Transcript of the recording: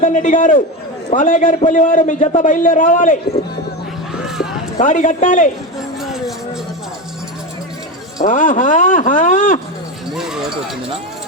రెడ్డి గారు, పాలయ్య గారి పల్లి వారు మీ జత బయలుదేరి రావాలి, కాడి కట్టాలి. ఆహా. వచ్చిందినా?